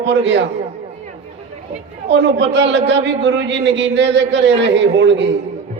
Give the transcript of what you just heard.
گیا، اوہنوں پتہ لگا وی گرو جی نگینے دے گھرے رہے ہون گے۔